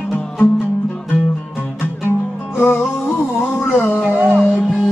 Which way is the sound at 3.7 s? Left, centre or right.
Left.